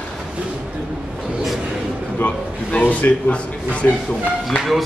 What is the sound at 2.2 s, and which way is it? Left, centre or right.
A man's voice, left.